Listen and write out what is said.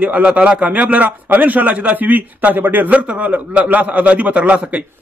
الله تعالی کامیاب لره، او ان شاء الله چې داسې وي تاسو به ډېر زر تر لاس ازادي به ترلاسه کړئ.